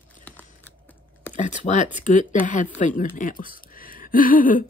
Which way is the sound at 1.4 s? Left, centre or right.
Left.